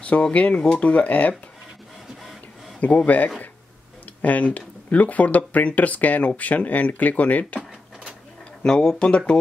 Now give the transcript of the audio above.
So again, go to the app, go back and look for the printer scan option and click on it. Now open the top